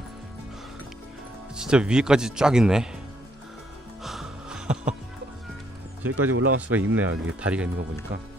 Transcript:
진짜 위에까지 쫙 있네. 저기까지 올라갈 수가 있네요. 여기 다리가 있는 거 보니까.